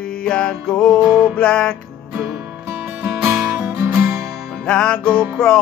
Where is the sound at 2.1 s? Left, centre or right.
Right.